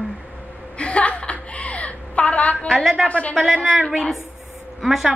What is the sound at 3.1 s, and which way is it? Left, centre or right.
Speech, left.